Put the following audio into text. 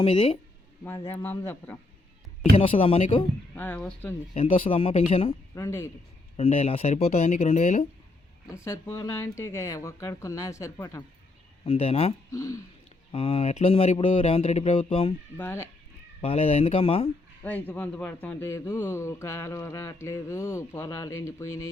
ఇది మాది మమదాపురం. పెన్షన్ వస్తుందమ్మా నీకు? వస్తుంది. ఎంత వస్తుందమ్మా పెన్షన్? 2000. 2000 సరిపోతుందా నీకు 2000? సరిపోవాలంటే ఇక ఒక్కడికున్నా సరిపోవటం. అంతేనా? ఎట్లుంది మరి ఇప్పుడు రేవంత్ రెడ్డి ప్రభుత్వం? బాలే. బాగాలేదా? ఎందుకమ్మా? రైతు బంధు పడటం లేదు, కాలువ రావట్లేదు, పొలాలు ఎండిపోయినాయి.